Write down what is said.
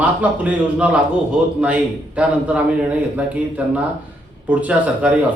महात्मा फुले योजना लागू होत नाही. त्यानंतर आम्ही निर्णय घेतला की त्यांना पुढच्या सरकारी.